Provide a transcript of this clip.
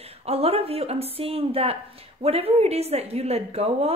A lot of you, I'm seeing that whatever it is that you let go